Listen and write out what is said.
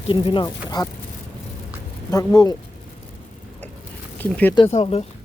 กินพี่น้องผัด ผักบุ้ง กินเผ็ดได้เท่าเลย